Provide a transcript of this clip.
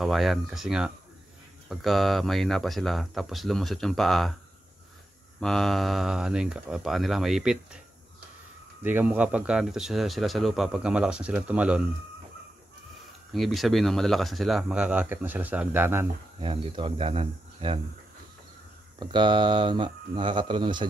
Kawayan kasi nga pagka mahina pa sila tapos lumusot yung paa, ano yung paa nila, maipit. Hindi ka mukha pagka dito sila sa lupa, pagka malakas na sila tumalon, ang ibig sabihin ng malalakas na sila, makakaakyat na sila sa agdanan. Ayan, dito agdanan. Ayan. Pagka nakakatalon nila sa